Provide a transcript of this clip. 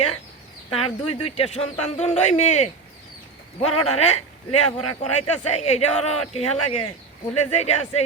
তার দুইটা সন্তান দুন্ডই মেয়ে, বড়টারে লেখাপড়া করাইতেছে, এইটারও টিহা লাগে, কলেজে এইটা আছে।